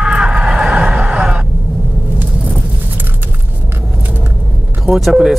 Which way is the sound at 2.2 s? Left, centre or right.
Right.